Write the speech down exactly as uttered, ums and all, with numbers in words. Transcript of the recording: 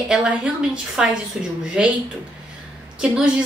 Ela realmente faz isso de um jeito que nos